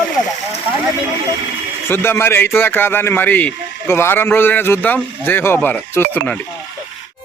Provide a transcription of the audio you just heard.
చూద్దాం మరి అవుతుందా కాదా అని. మరి ఒక వారం రోజులైనా చూద్దాం. జై హో భారత్. చూస్తుండండి.